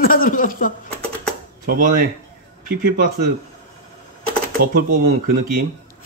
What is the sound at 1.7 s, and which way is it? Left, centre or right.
Speech, right.